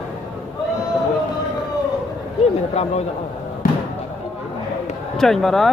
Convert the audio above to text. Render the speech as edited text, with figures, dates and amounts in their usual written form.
នេះមាន500ទៅអស់ ចេញមកហើយ។